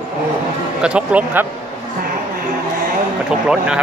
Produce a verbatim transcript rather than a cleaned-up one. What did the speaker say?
กระทกลกครับ กระทกรถนะครับ